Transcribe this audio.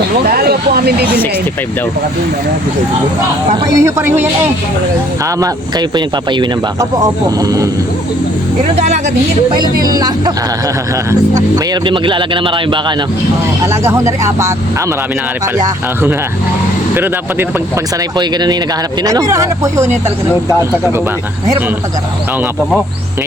Dalawa po kami bibilhin. 65 daw. Papaiwi pareho yan eh. Ah, kayo po yung nagpapaiwi ng baka? Opo, opo. Pero nag-aalaga din, hirap pa ilan nila. Ah, mahirap din mag-alaga ng maraming baka, no? Oh, alaga ho na rin apat. Ah, marami na nga rin pala. Kaya. Oo nga. Pero dapat dito pag sanay po, ay ganun yung naghahanap din, ano? Ay, pero hanap po yun yun talaga. Pagbabaka. Mahirap po magtagaraw. Oo nga po.